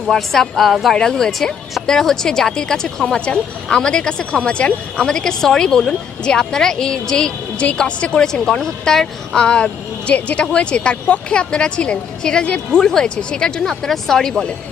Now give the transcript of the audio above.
WhatsApp viral হয়েছে। আপনারা হচ্ছে জাতির কাছে ক্ষমা চান, আমাদের কাছে ক্ষমা চান, আমাদেরকে সরি বলুন যে আপনারা এই যেই কাজটা করেছেন, গণহত্যার যেটা হয়েছে তার পক্ষে আপনারা ছিলেন, সেটা যে ভুল হয়েছে সেটার জন্য আপনারা সরি বলেন।